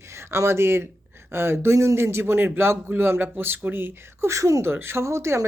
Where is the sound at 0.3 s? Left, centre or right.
Right.